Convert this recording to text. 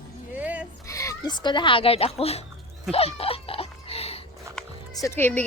Yes. Diyos ko, na-haggard ako. Suot ko yung.